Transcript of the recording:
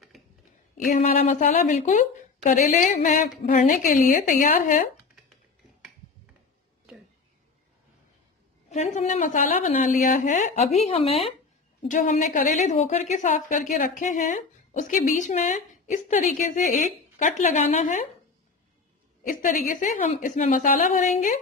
ये हमारा मसाला बिल्कुल करेले में भरने के लिए तैयार है। फ्रेंड्स, हमने मसाला बना लिया है। अभी हमें जो हमने करेले धोकर के साफ करके रखे हैं उसके बीच में इस तरीके से एक कट लगाना है। इस तरीके से हम इसमें मसाला भरेंगे।